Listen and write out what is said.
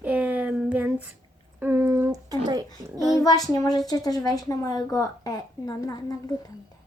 Więc tutaj. I właśnie, możecie też wejść na mojego, no, na gluta.